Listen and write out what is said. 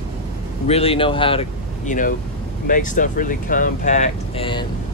Really know how to, you know, make stuff really compact and